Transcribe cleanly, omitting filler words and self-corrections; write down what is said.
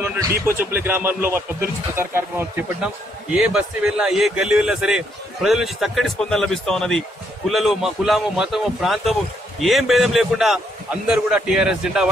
డిపోచంపల్లి గ్రామంలో మా పొద్దు నుంచి ప్రచార కార్యక్రమాలు చేపట్టినాం. ఏ బస్తీ వెళ్ళినా, ఏ గల్లీ వెళ్ళినా సరే ప్రజల నుంచి చక్కటి స్పందన లభిస్తా ఉన్నది. కులము, మతము, ప్రాంతము ఏం భేదం లేకుండా అందరూ కూడా టీఆర్ఎస్ జెండా.